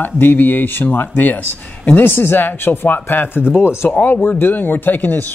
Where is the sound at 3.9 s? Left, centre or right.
Left.